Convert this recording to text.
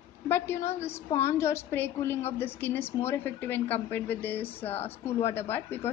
But you know, the sponge or spray cooling of the skin is more effective when compared with this school water bath, because